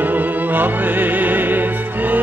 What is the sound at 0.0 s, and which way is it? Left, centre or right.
Music, right.